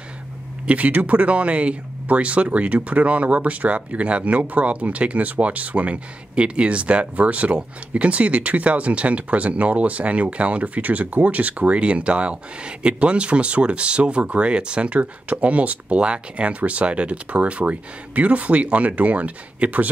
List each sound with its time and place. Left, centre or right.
0.7 s speech: right